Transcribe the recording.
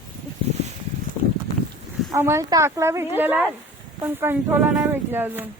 आम्हाला टाकला भेटलेला आहे, पण कंठोला नाही भेटले अजून.